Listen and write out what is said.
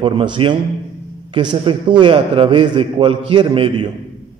Información que se efectúe a través de cualquier medio.